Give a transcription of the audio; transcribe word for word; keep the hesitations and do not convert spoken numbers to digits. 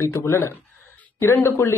உள்ளனர். இரண்டு புள்ளி.